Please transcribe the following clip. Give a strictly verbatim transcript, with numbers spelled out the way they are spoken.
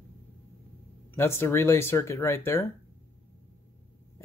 That's the relay circuit right there.